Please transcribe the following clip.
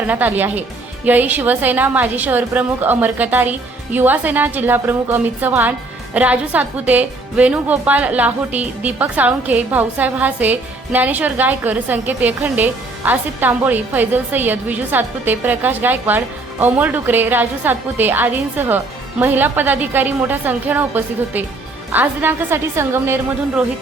करण्यात आली आहे. यावेळी शिवसेना माजी शहर प्रमुख अमर कतारी, युवा सेना जिल्हाप्रमुख अमित चव्हाण, राजू सातपुते, वेणुगोपाल लाहोटी, दीपक साळुंखे, भाऊसाहेब हासे, ज्ञानेश्वर गायकर, संकेत येखंडे, आसिफ तांबोळी, फैजल सय्यद, विजू सातपुते, प्रकाश गायकवाड, अमोल डुकरे, राजू सातपुते आदींसह महिला पदाधिकारी मोठ्या संख्येनं उपस्थित होते. आज दिनांकसाठी संगमनेरमधून रोहित.